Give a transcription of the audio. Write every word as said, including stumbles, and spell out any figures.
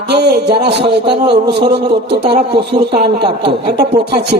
আগে যারা শয়তানের অনুসরণ করতো তারা পশুর কান কাটতো, একটা প্রথা ছিল।